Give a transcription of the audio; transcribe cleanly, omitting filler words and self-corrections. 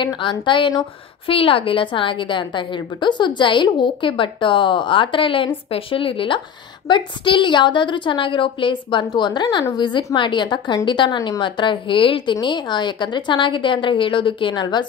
ಅಂತ ಏನು ಫೀಲ್ ಆಗಲಿಲ್ಲ ಚೆನ್ನಾಗಿದೆ ಅಂತ ಹೇಳ್ಬಿಟ್ಟು. So jail okay, but ಆ ಥರ ಎಲ್ಲ ಏನು ಸ್ಪೆಷಲ್ ಇರಲಿಲ್ಲ. ಬಟ್ ಸ್ಟಿಲ್ ಯಾವುದಾದ್ರೂ ಚೆನ್ನಾಗಿರೋ ಪ್ಲೇಸ್ ಬಂತು ಅಂದರೆ ನಾನು ವಿಸಿಟ್ ಮಾಡಿ ಅಂತ ಖಂಡಿತ ನಾನು ನಿಮ್ಮ ಹತ್ರ ಹೇಳ್ತೀನಿ. ಯಾಕಂದರೆ ಚೆನ್ನಾಗಿದೆ ಅಂದರೆ ಹೇಳೋದಕ್ಕೇನಲ್ವ.